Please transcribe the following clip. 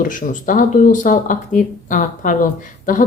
Duruşunuz daha duyğusal, aktiv, pardon, daha.